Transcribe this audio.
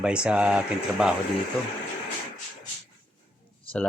Sa aking trabaho dito.